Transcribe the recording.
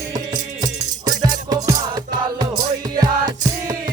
দেখো মাতাল হইয়াছি।